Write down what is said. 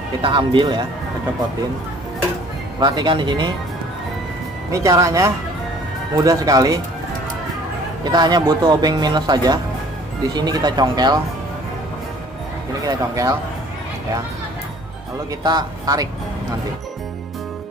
Kita ambil ya, kita copotin. Perhatikan di sini. Ini caranya mudah sekali. Kita hanya butuh obeng minus saja. Di sini kita congkel. Ini kita congkel ya. Lalu kita tarik nanti.